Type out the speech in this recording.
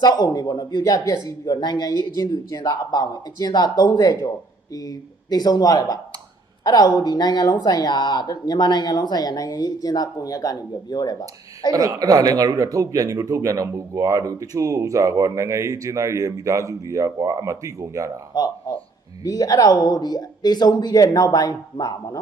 စောက်အုံတွေပေါ့နော်ပြိုကျပျက်စီးပြီးတော့နိုင်ငံရေးအကျဉ်းသူအကျဉ်းသားအပါဝင်အကျဉ်းသား30ကျော်ဒီသေဆုံးသွားတယ်ဗျ။အဲ့ဒါကိုဒီနိုင်ငံလုံးဆိုင်ရာမြန်မာနိုင်ငံလုံးဆိုင်ရာနိုင်ငံရေးအကျဉ်းသားကွန်ရက်ကနေပြီးတော့ပြောတယ်ဗျ။အဲ့ဒါလည်းငါတို့ကထုတ်ပြန်ရင်လို့ထုတ်ပြန်တော့မဟုတ်ကွာတို့တချို့ဥစ္စာကွာနိုင်ငံရေးအကျဉ်းသားတွေရဲ့မိသားစုတွေကကွာအမှတိကုန်ကြတာ။ ဟုတ်ဟုတ်ဒီအဲ့ဒါကိုဒီသေဆုံးပြီးတဲ့နောက်ပိုင်းမှာပေါ့နော်။